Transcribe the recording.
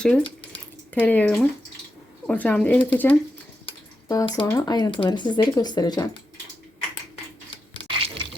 Tereyağımı ocağımda eriteceğim. Daha sonra ayrıntıları sizlere göstereceğim.